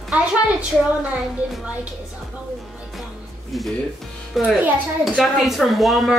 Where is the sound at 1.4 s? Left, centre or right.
Centre.